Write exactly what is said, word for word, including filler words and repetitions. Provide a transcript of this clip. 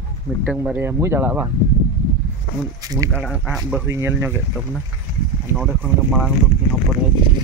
ᱢᱤᱫᱴᱟᱝ ᱵᱟᱨᱭᱟ ᱢᱩᱡ ᱟᱲᱟᱜ ᱵᱟᱝ, ᱢᱩᱡ ᱟᱲᱟᱜ ᱟᱜ ᱵᱟᱹᱦᱩᱭ ᱧᱮᱞ ᱧᱚᱜᱮᱫ ᱛᱟᱵᱚᱱᱟ᱾ ᱟᱨ ᱱᱚᱰᱮ ᱠᱷᱚᱱ ᱜᱮ ᱢᱟᱲᱟᱝ ᱫᱚᱠᱤᱱ ᱦᱚᱯᱚᱱ ᱟᱭᱳ ᱛᱟᱹᱠᱤᱱ᱾